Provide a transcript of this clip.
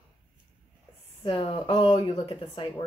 So, oh, you look at the sight word.